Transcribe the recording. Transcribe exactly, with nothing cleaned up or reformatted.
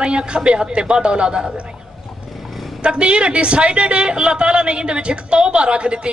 आईयां, खब्बे हथ ते बद औलादां नजर आईयां। तकदीर डिसाइडेड है, अल्लाह ताला ने इंदे विच एक तौबा रख दी।